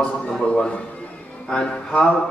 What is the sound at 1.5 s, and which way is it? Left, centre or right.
Speech, left.